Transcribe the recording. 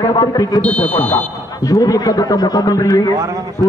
Kingfisher पटका जो भी एक का मौका मिल रही है।